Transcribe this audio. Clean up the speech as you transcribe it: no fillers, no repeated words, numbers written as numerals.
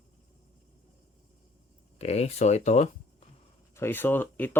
Okay, so ito. So ito.